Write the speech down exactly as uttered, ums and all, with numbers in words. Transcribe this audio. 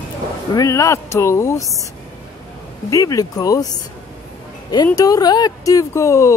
Relatos Bíblicos Interactivos.